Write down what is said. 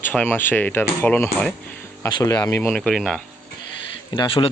6 মাসে এটার ফলন হয়, আসলে আমি মনে করি না। এটা আসলে।